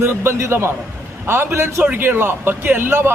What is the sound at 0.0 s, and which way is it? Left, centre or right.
A man's voice, right.